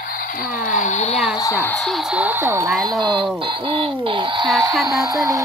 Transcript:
哇，一辆小汽车走来喽！哦，他看到这里。